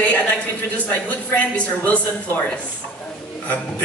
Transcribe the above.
I'd like to introduce my good friend, Mr. Wilson Flores. At